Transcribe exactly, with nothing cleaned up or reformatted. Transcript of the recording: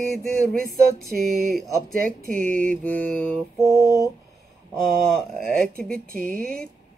Research objective for uh, activity.